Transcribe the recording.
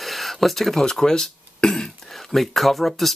Let's take a post quiz. Let me cover up this.